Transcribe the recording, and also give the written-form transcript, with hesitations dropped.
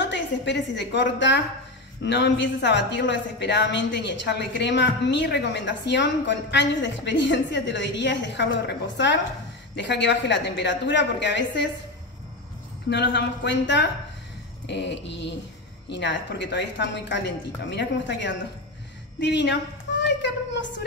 No te desesperes si se corta, no empieces a batirlo desesperadamente ni a echarle crema. Mi recomendación, con años de experiencia te lo diría, es dejarlo reposar. Deja que baje la temperatura porque a veces no nos damos cuenta y nada, es porque todavía está muy calentito. Mirá cómo está quedando. Divino. ¡Ay, qué hermosura!